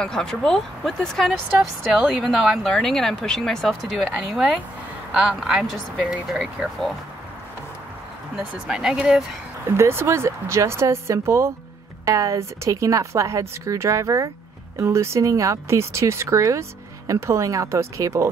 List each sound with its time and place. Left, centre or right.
0.0 s speech: centre
5.5 s speech: centre
8.6 s speech: centre
9.8 s speech: right